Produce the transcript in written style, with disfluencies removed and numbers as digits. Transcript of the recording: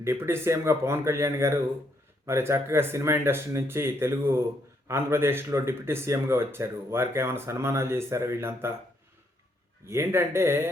Deputy సీఎంగా పవన్ కళ్యాణ్ గారు మరి చక్కగా సినిమా ఇండస్ట్రీ నుంచి తెలుగు ఆంధ్రప్రదేశ్లో డిప్యూటీ సీఎంగా వచ్చారు. వారికి ఏమైనా సన్మానాలు చేశారా వీళ్ళంతా? ఏంటంటే